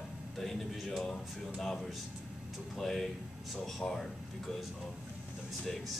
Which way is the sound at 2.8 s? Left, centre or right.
Centre.